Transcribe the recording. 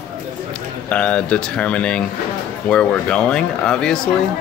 Determining where we're going, obviously.